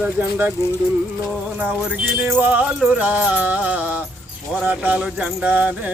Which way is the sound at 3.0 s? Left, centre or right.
Right.